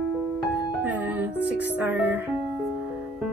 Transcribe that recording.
6 hour.